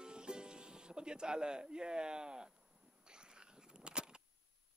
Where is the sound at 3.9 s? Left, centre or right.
Right.